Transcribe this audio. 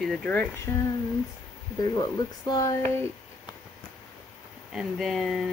The directions. There's what it looks like. And then